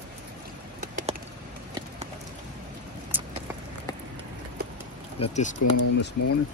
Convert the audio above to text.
Got this going on this morning.